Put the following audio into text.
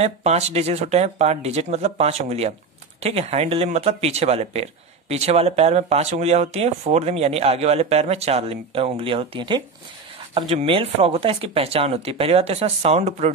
5 digit होते हैं, 5 digit मतलब 5 उंगलियां, ठीक है। हाइंड लिम्ब मतलब पीछे वाले पैर, पीछे वाले पैर में 5 उंगलियां होती हैं। फोर लिम्ब यानी आगे वाले पैर में 4 उंगलियां होती हैं, ठीक। अब जो मेल फ्रॉग होता है इसकी पहचान होती है, पहली बात तो इसमें साउंड।